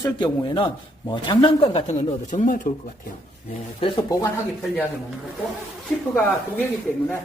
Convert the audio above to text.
경우에는 뭐 장난감 같은 거 넣어도 정말 좋을 것 같아요. 예, 그래서 보관하기 편리하게 만들었고, 지퍼가 두 개이기 때문에.